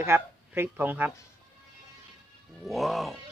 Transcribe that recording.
ครับพริกผงครับ ว้าว